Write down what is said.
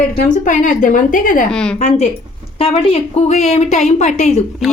Crumbs పైన అద్దాం అంతే కదా, అంతే. కాబట్టి ఎక్కువగా ఏమి టైం పట్టేదు.